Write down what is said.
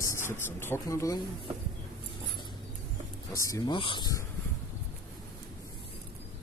Das ist jetzt im Trockner drin, was die macht.